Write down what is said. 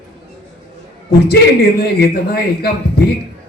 कुठचेही निर्णय घेताना एका भीक.